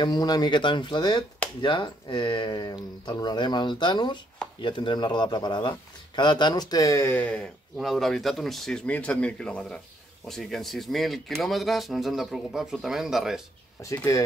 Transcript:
Una miqueta infladet, ja talonarem el Tannus i ja tindrem la roda preparada. Cada Tannus té una durabilitat d'uns 6.000-7.000 quilòmetres. O sigui que en 6.000 quilòmetres no ens hem de preocupar absolutament de res. Així que